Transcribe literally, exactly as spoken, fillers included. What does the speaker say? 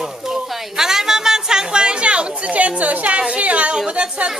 好，来慢慢参观一下，我们直接走下去啊，我们的车。